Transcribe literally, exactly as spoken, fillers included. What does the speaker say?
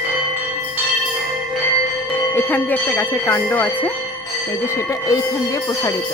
এখান দিয়ে একটা গাছের কাণ্ড আছে, এই যে সেটা এইখান দিয়ে প্রসারিত।